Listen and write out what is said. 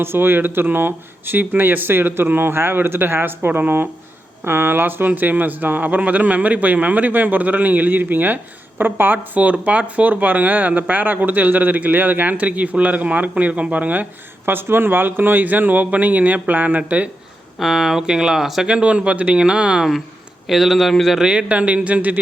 So எடுத்துடணும். ஷீப்னா எஸ்ஸை எடுத்துடணும். Have எடுத்துகிட்டு ஹேஸ் போடணும். லாஸ்ட் ஒன் சேமஸ் தான். அப்புறம் பார்த்தீங்கன்னா memory poem. Memory poem பொறுத்தவரை நீங்கள் எழுதியிருப்பீங்க. அப்புறம் பார்ட் 4 பாருங்கள். அந்த பேரா கொடுத்து எழுதுறது இருக்கு இல்லையா, அதுக்கு ஆன்சர் கீ ஃபுல்லாக இருக்க மார்க் பண்ணியிருக்கோம் பாருங்கள். First one, volcano is an opening in a planet, ஓகேங்களா? செகண்ட் ஒன் பார்த்துட்டிங்கன்னா இதில் இந்த rate and intensity.